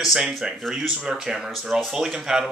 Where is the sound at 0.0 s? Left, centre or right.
Centre.